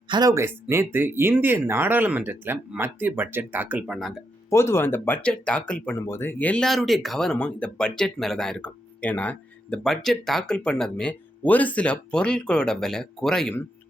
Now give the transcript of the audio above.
Hello guys, நேற்று இந்திய நாடாளுமன்றத்தில் மத்திய பட்ஜெட் தாக்கல் பண்ணாங்க. பொதுவாக இந்த பட்ஜெட் தாக்கல் பண்ணும்போது எல்லாருடைய கவனமும் இந்த பட்ஜெட் மேலே தான் இருக்கும். ஏன்னா இந்த பட்ஜெட் தாக்கல் பண்ணதுமே ஒரு சில பொருட்களோட விலை குறையும்.